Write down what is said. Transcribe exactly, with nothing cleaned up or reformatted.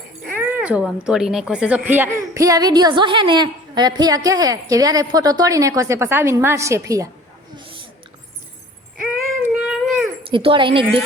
જો આમ તોડી નાખ્યો છે. જો ફિયા ફિયા વિડીયો જોહે ને એટલે ફિયા કહે કે વ્યારે ફોટો તોડી નાખ્યો છે, પછી આવીને મારશે ફિયા. એ તોડાઈ નહીં.